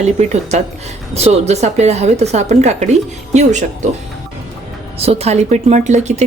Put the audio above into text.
थालीपीठ होतात. सो जसं आपल्याला हवे तसं आपण काकडी घेऊ शकतो. सो थालीपीठ म्हटलं की ते.